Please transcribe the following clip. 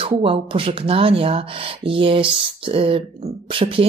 Rytuał pożegnania jest przepiękny.